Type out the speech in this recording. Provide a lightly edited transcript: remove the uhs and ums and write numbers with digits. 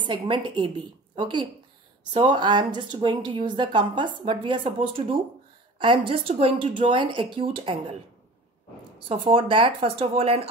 Segment AB. Okay. So I am just going to use the compass. What we are supposed to do? I am just going to draw an acute angle. So for that, first of all, an